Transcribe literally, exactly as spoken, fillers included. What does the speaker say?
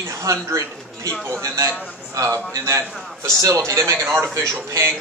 Hundred people in that uh, in that facility. They make an artificial pancreas.